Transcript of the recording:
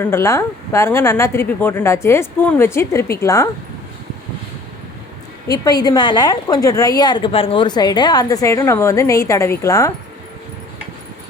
போட்டுடலாம். பாருங்கள், நல்லா திருப்பி போட்டுண்டாச்சு. ஸ்பூன் வச்சு திருப்பிக்கலாம். இப்போ இது மேலே கொஞ்சம் ட்ரையாக இருக்குது பாருங்கள் ஒரு சைடு, அந்த சைடும் நம்ம வந்து நெய் தடவிக்கலாம்.